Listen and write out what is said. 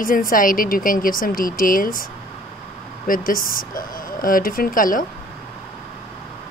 Inside it you can give some details with this different color.